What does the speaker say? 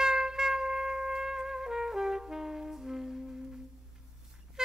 (no speech)